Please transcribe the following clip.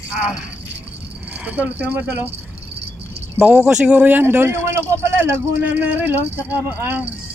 Ah. Tol, tingnan mo tol, oh. Bakuko siguro yan, Dol. Ito yung ano ko pala, Laguna na rin, oh. Tsaka,